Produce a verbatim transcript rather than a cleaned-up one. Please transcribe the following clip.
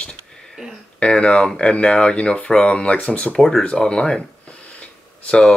Yeah. And um and now, you know, from like some supporters online. So.